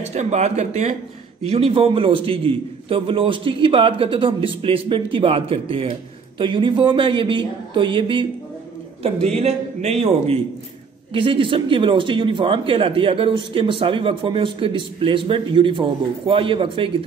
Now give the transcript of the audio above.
Next हम बात करते हैं यूनिफॉर्म वेलोसिटी की। तो वेलोसिटी की बात करते हैं तो हम डिस्प्लेसमेंट की बात करते हैं। तो यूनिफॉर्म है ये भी, तो ये भी तब्दील नहीं होगी। किसी जिस्म की वेलोसिटी यूनिफॉर्म कहलाती है अगर उसके मसावी वक्फों में उसके डिस्प्लेसमेंट यूनिफॉर्म हो, ख्वाह ये वक्फे।